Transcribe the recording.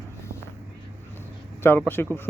চারপাশে খুব।